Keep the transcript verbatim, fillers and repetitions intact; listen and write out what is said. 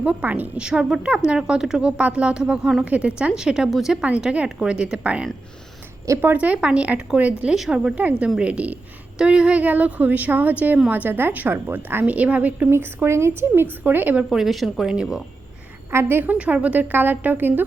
পানি। শরবতটা আপনারা কতটুকু পাতলা অথবা ঘন খেতে চান সেটা বুঝে পানিটাকে অ্যাড করে দিতে পারেন। এ পর্যায়ে পানি অ্যাড করে দিলেই শরবতটা একদম রেডি। তৈরি হয়ে গেল খুবই সহজে মজাদার শরবত। আমি এভাবে একটু মিক্স করে নিচ্ছি, মিক্স করে এবার পরিবেশন করে নেব। আর দেখুন শরবতের কালারটাও কিন্তু।